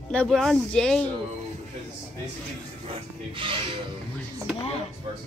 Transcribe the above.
LeBron James. So, because basically you said you wanted to take Mario What is that? Sparks.